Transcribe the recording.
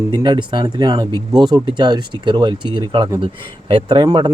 എന്തിന്റെ അടിസ്ഥാനത്തിലാണ് big boss ഒട്ടിച്ച ആ ഒരു സ്റ്റിക്കർ വലിച്ചു കീറി കളഞ്ഞത്? എത്രയും പെട്ടെന്ന്.